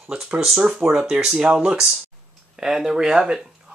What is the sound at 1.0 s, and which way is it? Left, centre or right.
Speech, centre.